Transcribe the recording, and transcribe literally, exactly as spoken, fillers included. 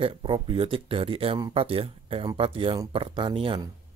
Probiotik dari E empat ya, E empat yang pertanian.